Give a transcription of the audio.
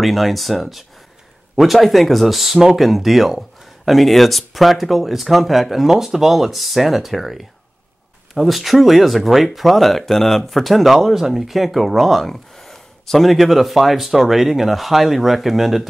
Which I think is a smoking deal. I mean, it's practical, it's compact, and most of all, it's sanitary. Now, this truly is a great product, and for $10, I mean, you can't go wrong. So I'm going to give it a 5-star rating, and I highly recommend it.